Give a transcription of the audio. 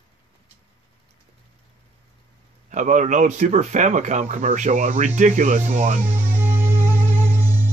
How about an old Super Famicom commercial, a ridiculous one?